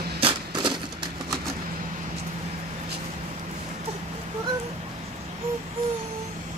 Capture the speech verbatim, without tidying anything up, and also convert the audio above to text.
(no speech)